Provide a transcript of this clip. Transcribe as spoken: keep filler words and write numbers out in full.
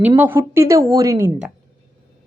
ನಿಮ್ಮ ಹುಟ್ಟಿದ ಊರಿನಿಂದ.